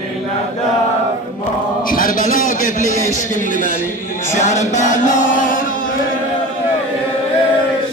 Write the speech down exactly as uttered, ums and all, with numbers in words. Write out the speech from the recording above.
Kərbəla qiblə eşqimdir mənim. Kərbəla.